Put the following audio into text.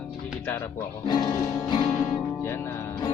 Gitara po ako. Yan.